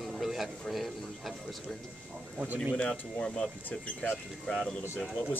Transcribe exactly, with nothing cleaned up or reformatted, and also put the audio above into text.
I'm really happy for him and happy for his career. When you went out to warm up, you tipped your cap to the crowd a little bit. What was